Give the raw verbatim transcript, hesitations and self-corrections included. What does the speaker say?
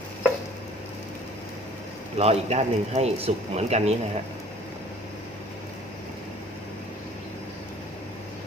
รออีกด้านหนึ่งให้สุกเหมือนกันนี้นะฮะ